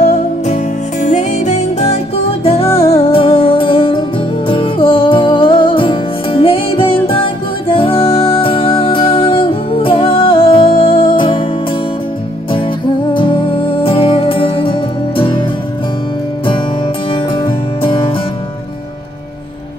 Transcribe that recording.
你並不孤單，你並不孤單。